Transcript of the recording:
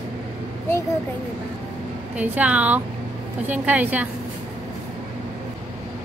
那颗给你吧。等一下哦，我先看一下。